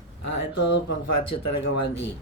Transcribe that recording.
Ah, ito pang Fazzio talaga 1E.